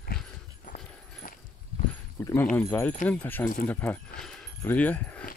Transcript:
Guckt immer mal im Wald hin, wahrscheinlich sind da ein paar Rehe.